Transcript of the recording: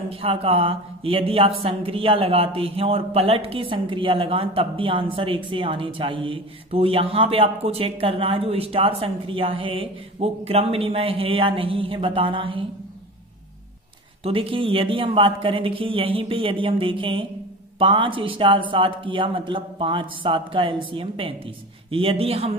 संख्या का यदि आप संक्रिया लगाते हैं और पलट के संक्रिया लगाएं तब भी आंसर एक से आने चाहिए। तो यहाँ पे आपको चेक करना है जो स्टार संक्रिया है वो क्रम विनिमय है या नहीं है, बताना है। तो देखिए यदि हम बात करें, देखिए यहीं पे यदि हम देखें 5 स्टार 7 किया मतलब 5 7 का एलसीएम 35। यदि हम